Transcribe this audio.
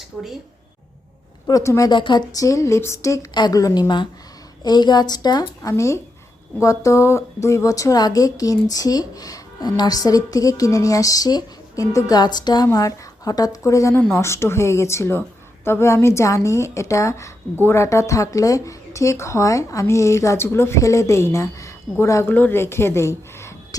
করি। প্রথমে দেখাচ্ছি লিপস্টিক অ্যাগ্লোনিমা। এই গাছটা আমি গত 2 বছর আগে কিনছি, নার্সারির থেকে কিনে নিয়ে আসছি, কিন্তু গাছটা আমার হঠাৎ করে যেন নষ্ট হয়ে গেছিলো। তবে আমি জানি এটা গোড়াটা থাকলে ঠিক হয়, আমি এই গাছগুলো ফেলে দেই না, গোড়াগুলো রেখে দেই।